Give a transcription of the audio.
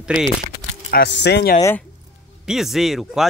3. A senha é piseiro,